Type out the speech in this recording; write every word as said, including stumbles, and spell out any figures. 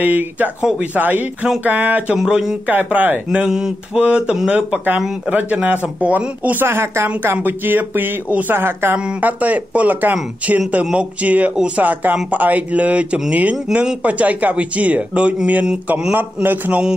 ចក្ខុវិស័យក្នុងការជំរុញកែប្រែនិងធ្វើទំនើបកម្មរចនាសម្ព័ន្ធឧស្សាហកម្មកម្ពុជាពីឧស្សាហកម្មអតិពលកម្មឈានទៅមុខជាឧស្សាហកម្មផ្អែកលើជំនាញនិងបច្ចេកវិទ្យាដោយមានកំណត់នៅក្នុង។